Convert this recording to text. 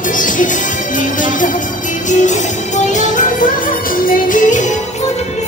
你温柔的我要赞美你。我的。